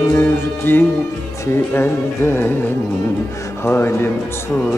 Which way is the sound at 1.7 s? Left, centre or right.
Left.